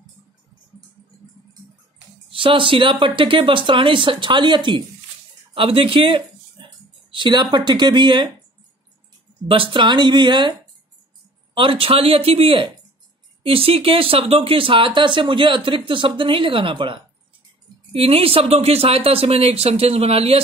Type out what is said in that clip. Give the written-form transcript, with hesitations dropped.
स शिलापट्टके वस्त्राणि क्षालयति। अब देखिए शिलापट्टके भी है, वस्त्राणि भी है और छालियति भी है। इसी के शब्दों की सहायता से मुझे अतिरिक्त शब्द नहीं लगाना पड़ा, इन्हीं शब्दों की सहायता से मैंने एक सेंटेंस बना लिया।